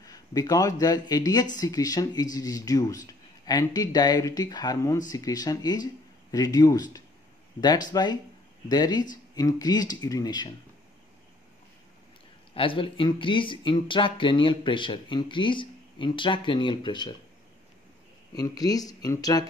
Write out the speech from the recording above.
Because the ADH secretion is reduced, antidiuretic hormone secretion is reduced. That's why there is increased urination. As well, increase intracranial pressure, increase intracranial pressure, increase intracranial.